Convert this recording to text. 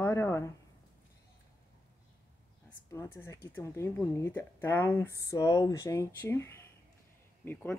Olha, olha. As plantas aqui estão bem bonitas. Tá um sol, gente. Me conta.